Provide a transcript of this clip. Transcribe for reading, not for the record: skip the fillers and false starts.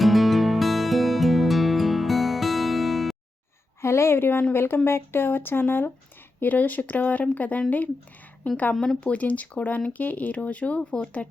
Hello everyone, welcome back to our channel. ఈరోజు శుక్రవారం కదండి. ఇంకా అమ్మను పూజించుకోవడానికి ఈరోజు 4:30.